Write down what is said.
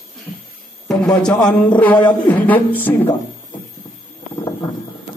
Pembacaan riwayat hidup singkat.